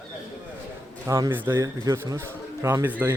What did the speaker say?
Ramiz dayı biliyorsunuz. Ramiz dayı.